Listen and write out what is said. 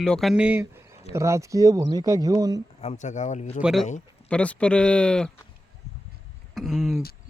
लोकांनी राजकीय भूमिका घेऊन आमचा गावाला विरोध नाही. परस्पर.